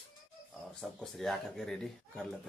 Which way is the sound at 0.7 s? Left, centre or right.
Centre.